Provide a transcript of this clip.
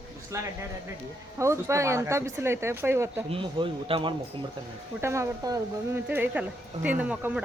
ಬಿಸ್ಲಾಗ ಅಡ್ಡಾಡಿ ಅಡ್ಡಾಡಿ. ಹೌದಪ್ಪ, ಎಂಥ ಬಿಸಿಲು ಐತೆಪ್ಪ ಇವತ್ತು. ಸುಮ್ಮ ಹೋಗಿ ಊಟ ಮಾಡಿ ಮಕ್ಕೊಂಡ್ಬಿಡ್ತಾನೆ. ಊಟ ಮಾಡ್ಬಿಡ್ತಾವ, ಅದು ಗೋಬಿ ಮಂಚೂರಿ ಐತಲ್ಲ, ತಿಂದು ಮಕ್ಕೊಂಬಿಡ.